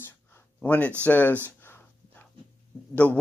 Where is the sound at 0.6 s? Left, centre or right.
Centre.